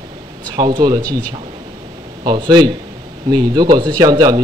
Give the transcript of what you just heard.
操作的技巧。哦，所以你如果是像这样，你。